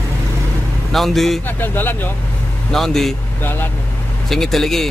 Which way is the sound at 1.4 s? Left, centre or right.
Left.